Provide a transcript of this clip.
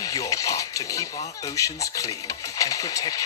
Your part to keep our oceans clean and protect.